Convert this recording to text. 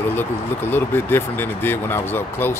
It'll look a little bit different than it did when I was up close.